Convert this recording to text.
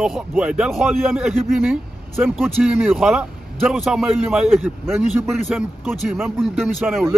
Booy del xool yenn équipe yi nii, seen coach yi nii, xoola, jarul sax may lim ay équipe, mais ñu si bëri seen coach yi, même bu ñu démissionné wul.